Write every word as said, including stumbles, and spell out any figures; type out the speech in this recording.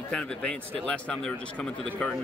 Kind of advanced it. Last time they were just coming through the curtain.